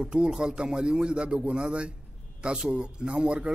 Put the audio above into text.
ټول خلک ته معلومه چې دا بې ګناه دی، تاسو نام ورکړ.